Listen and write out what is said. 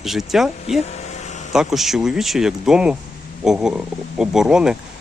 Життя і також чоловіче як дому оборони.